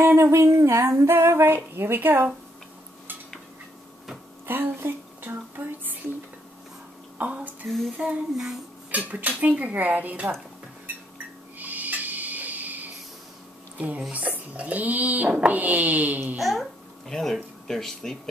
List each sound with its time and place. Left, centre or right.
0.0 s female singing: right
4.5 s speech: right
7.2 s speech: right
11.5 s a sound: right
13.7 s speech: right
16.3 s speech: centre